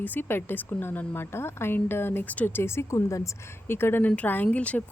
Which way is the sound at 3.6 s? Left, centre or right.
Left.